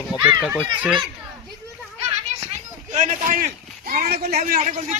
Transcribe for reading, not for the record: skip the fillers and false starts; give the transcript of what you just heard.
অপেক্ষা করছে।